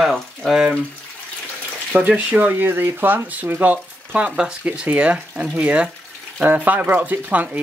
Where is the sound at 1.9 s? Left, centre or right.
Centre.